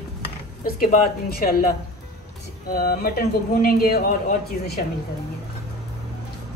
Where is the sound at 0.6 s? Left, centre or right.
Left.